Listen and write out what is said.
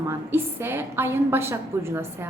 ise Ayın Başak Burcu'na